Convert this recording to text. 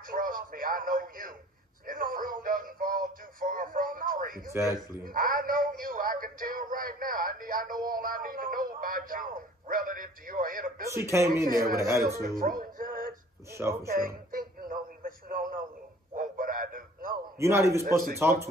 Trust me, I know you. And the fruit doesn't fall too far from the tree. Exactly. I know you. I can tell right now. I know all I need to know about you relative to your inability. She came in there with an attitude. For sure, for sure. You think you know me, but you don't know me. Oh, but I do. No. You're not even supposed to talk to